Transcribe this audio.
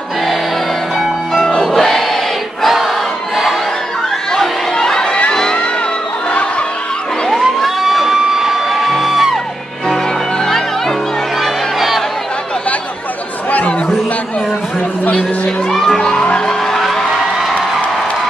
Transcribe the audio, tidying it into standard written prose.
But we never knew.